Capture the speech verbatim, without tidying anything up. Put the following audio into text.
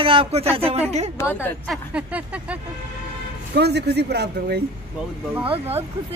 लगा आपको चाचा बन के? बहुत अच्छा। कौन सी खुशी प्राप्त हो गई? बहुत बहुत बहुत बहुत खुशी।